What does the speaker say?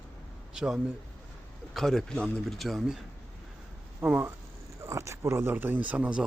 Cami kare planlı bir cami. Ama artık buralarda insan azaldı.